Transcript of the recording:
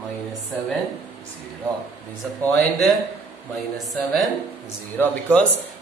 -7 0. This is a point -7 0, because